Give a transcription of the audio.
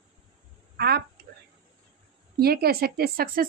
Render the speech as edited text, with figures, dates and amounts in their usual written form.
आप ये कह सकते हैं सक्सेस।